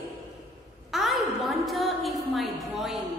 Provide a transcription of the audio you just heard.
I wonder if my drawing.